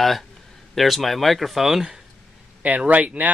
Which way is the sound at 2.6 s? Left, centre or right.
Right.